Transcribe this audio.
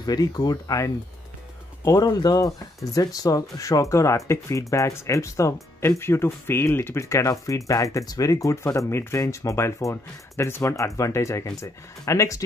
Very good. And overall, the ZShocker haptic feedbacks help you to feel little bit kind of feedback that's very good for the mid-range mobile phone. That is one advantage I can say. And next,